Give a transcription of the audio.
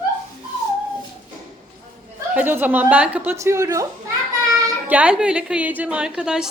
Hadi o zaman ben kapatıyorum. Gel böyle Kayacığım arkadaş.